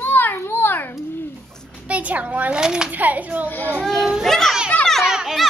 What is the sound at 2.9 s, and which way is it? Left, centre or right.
Speech, right.